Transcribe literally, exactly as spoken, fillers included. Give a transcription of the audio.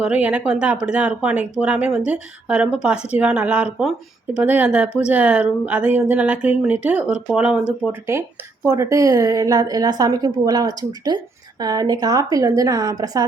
வரும். எனக்கு வந்து அப்படி தான் இருக்கும். அன்றைக்கி பூராமே வந்து ரொம்ப பாசிட்டிவாக நல்லாயிருக்கும். இப்போ வந்து அந்த பூஜை ரூம் அதையும் வந்து நல்லா க்ளீன் பண்ணிவிட்டு ஒரு கோலம் வந்து போட்டுட்டேன். போட்டுட்டு எல்லா எல்லா சாமிக்கும் பூவெல்லாம் வச்சு விட்டுட்டு, இன்றைக்கி ஆப்பிள் வந்து நான் பிரசாதம்.